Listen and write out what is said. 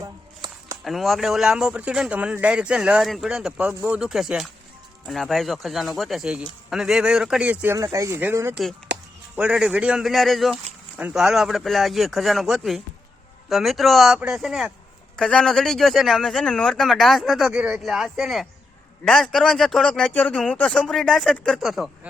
અને હું આગળ ઓલા આંબા ઉપર ચડ્યો ને તો મને ડાયરેક્ટ છે ને લહરીને પડ્યો ને તો પગ બહુ દુખે છે. અને આ ભાઈ જો ખજાનો ગોતે છે હજી. અમે બે ભાઈઓ રખડીએ છીએ, અમને કાંઈ હજી જડ્યું નથી. ઓલરેડી વિડીયો બિના રહેજો. અને તો હાલો આપણે પેલા હજી ખજાનો ગોતવી. તો મિત્રો, આપણે છે ને ખજાનો ચડી ગયો છે ને અમે છે ને નોરતામાં ડાન્સ નતો કર્યો, એટલે આજ છે ને ડાન્સ કરવાનો છે થોડોક. ને અત્યાર સુધી હું તો સંપૂર્ણ ડાન્સ જ કરતો હતો.